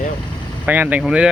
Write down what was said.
ไปงานแต่งผมด้วยเด้อ